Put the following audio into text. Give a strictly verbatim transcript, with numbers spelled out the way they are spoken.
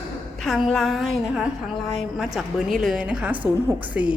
ทางไลน์นะคะ ทางไลน์มาจากเบอร์นี้เลยนะคะ ศูนย์ หก สี่